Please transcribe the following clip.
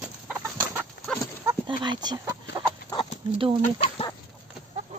Давайте в домик.